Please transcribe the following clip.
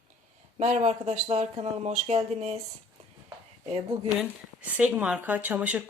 Merhaba arkadaşlar, kanalıma hoş geldiniz. Bugün Seg marka çamaşır